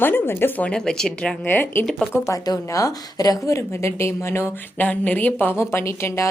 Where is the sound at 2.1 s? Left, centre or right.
Left.